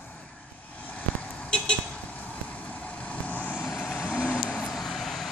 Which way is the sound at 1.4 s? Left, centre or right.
Centre.